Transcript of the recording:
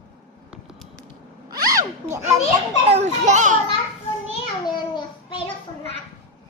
เนี่ยเราต้องตื่น โซลัสตัวนี้เนี่ยสไปโนซอรัส